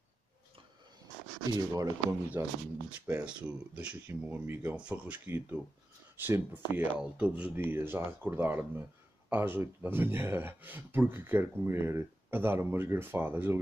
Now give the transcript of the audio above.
E agora, com amizade, me despeço. Deixo aqui o meu amigão Farrusquito, sempre fiel, todos os dias, a acordar-me às 8 da manhã, porque quero comer, a dar umas garfadas ali.